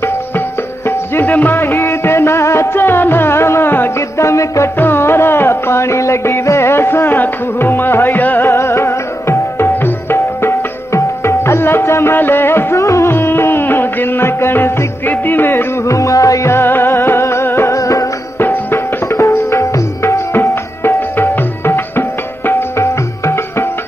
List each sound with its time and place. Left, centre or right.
0.0 s music: left
3.9 s music: left
4.8 s music: left
8.5 s tabla: left
12.2 s music: left
12.7 s music: left
18.4 s music: left